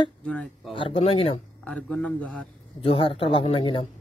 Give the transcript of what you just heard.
Junaid. Ar uggwar nam ki nam? Ar uggwar nam Johar. Johar, tor bafor nam ki nam?